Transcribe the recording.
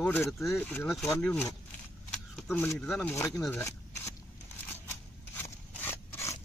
ஓடு எடுத்து இப்படியெல்லாம் சுரண்டி விடணும். சுத்தம் பண்ணிட்டு தான் நம்ம உடைக்கணும் இதை.